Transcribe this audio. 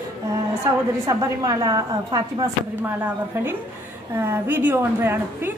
சகோதரி சபரிமாலா, ஃபாத்திமா சபரிமாலா அவர்களின் வீடியோ ஒன்றை அனுப்பி.